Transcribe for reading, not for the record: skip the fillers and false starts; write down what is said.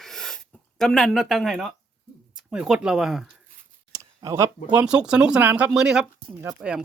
กำนันเนาะตั้งให้เนาะ ห้วยคดเราอะ เอาครับ ความสุขสนุกสนานครับมื้อนี้ครับ นี่ครับ แอม